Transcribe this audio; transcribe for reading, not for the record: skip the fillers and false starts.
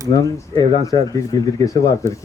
Evrensel bir bildirgesi vardır.